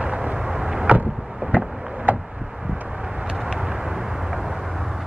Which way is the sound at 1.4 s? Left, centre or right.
Right.